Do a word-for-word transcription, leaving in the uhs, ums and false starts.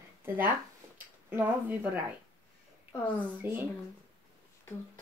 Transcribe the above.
Teda, no, vyberaj. Oh, Si. Zoberiem túto.